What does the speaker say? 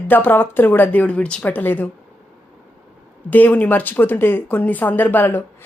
ప్రవక్తను కూడా దేవుడు విడిచిపెట్టలేదు. దేవుణ్ణి మర్చిపోతుంటే కొన్ని సందర్భాలలో.